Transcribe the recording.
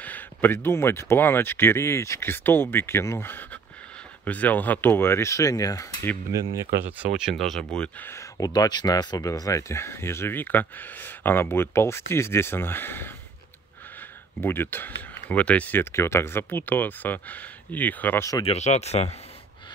Придумать планочки, реечки, столбики. Ну, взял готовое решение. И, блин, мне кажется, очень даже будет удачно. Особенно, знаете, ежевика. Она будет ползти. Здесь она будет в этой сетке вот так запутываться и хорошо держаться.